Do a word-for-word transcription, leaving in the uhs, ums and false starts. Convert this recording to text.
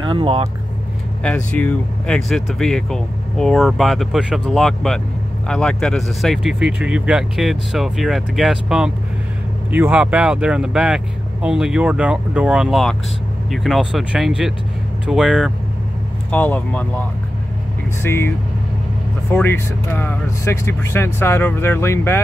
Unlock as you exit the vehicle or by the push of the lock button. I like that as a safety feature. You've got kids, so if you're at the gas pump, you hop out there in the back, only your door unlocks. You can also change it to where all of them unlock. You can see the forty uh, or sixty percent side over there lean back.